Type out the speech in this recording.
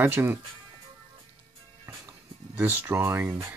Imagine this drawing.